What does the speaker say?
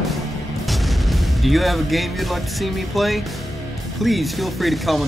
Do you have a game you'd like to see me play? Please feel free to comment.